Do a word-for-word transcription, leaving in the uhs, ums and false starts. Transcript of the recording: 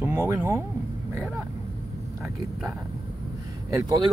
Un mobile home. Mira, aquí está. El código.